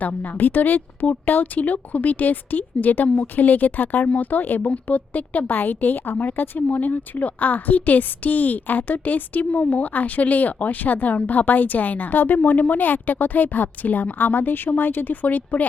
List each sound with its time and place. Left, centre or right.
0.0 s a woman's voice: left